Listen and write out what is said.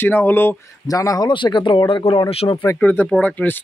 চেনা হলো, জানা হলো, সেক্ষেত্রে অর্ডার করে অনেক সময় ফ্যাক্টরিতে প্রোডাক্ট।